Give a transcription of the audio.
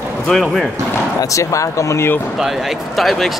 Wat wil je nog meer? Ja, het zegt me eigenlijk allemaal niet over tie. Ja, ik vind tiebreaks.